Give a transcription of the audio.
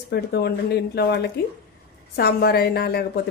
పెడుతూ ఉండండి ఇంట్లో వాళ్ళకి. సాంబార్ అయినా లేకపోతే.